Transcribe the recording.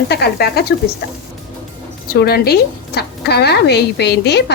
అంతా కలిపాక చూపిస్తా. చూడండి, చక్కగా వేగిపోయింది.